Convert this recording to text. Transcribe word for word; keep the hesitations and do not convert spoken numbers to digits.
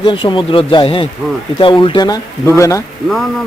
সমুদ্র যায়, হ্যাঁ, এটা উল্টে না, ডুবে না? না না।